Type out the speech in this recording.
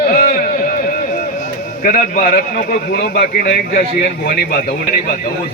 કદાચ ભારતનો કોઈ ખૂણો બાકી નહીં જ્યાં શિયન ભવાની બાધાવું નહીં બાધાવું.